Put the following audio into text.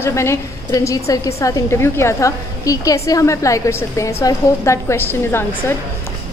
जब मैंने रंजीत सर के साथ इंटरव्यू किया था कि कैसे हम अप्लाई कर सकते हैं। So I hope that question is answered.